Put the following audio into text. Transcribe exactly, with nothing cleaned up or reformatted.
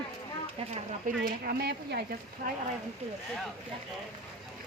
นะคะเราไปดูนะคะ แม่ผู้ใหญ่จะเซอร์ไพรส์อะไรวันเกิดนะคะ